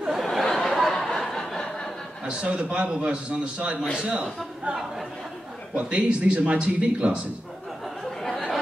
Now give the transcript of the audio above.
I sew the Bible verses on the side myself. What, these? These are my TV glasses.